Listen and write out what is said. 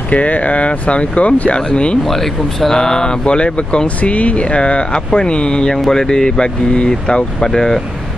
Okey, Assalamualaikum Cik Azmi. Waalaikumsalam. Boleh berkongsi apa ni yang boleh dibagi tahu kepada